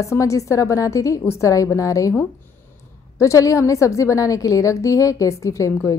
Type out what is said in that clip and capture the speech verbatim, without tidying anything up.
सासू माँ जिस तरह बनाती थी उस तरह ही बना रही हूँ। तो चलिए हमने सब्ज़ी बनाने के लिए रख दी है। गैस की फ्लेम को।